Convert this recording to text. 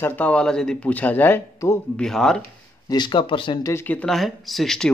साक्षरता वाला यदि पूछा जाए तो बिहार, जिसका परसेंटेज कितना है? 61।